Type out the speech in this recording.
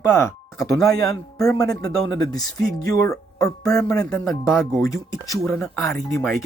Pa. Katunayan, permanent na daw na disfigure or permanent na nagbago yung itsura ng ari ni Michael.